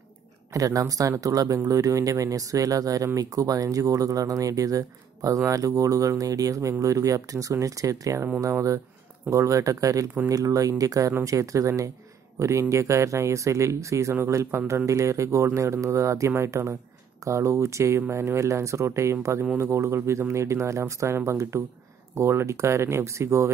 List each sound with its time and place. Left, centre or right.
0.5 s speech: right